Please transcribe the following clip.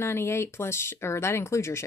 98 plus, or that includes your shipping.